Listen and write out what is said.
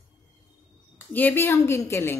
ये भी हम गिन के लेंगे।